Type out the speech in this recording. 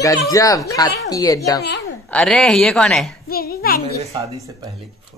गजब खाती है एकदम। अरे ये कौन है? मेरे शादी से पहले की।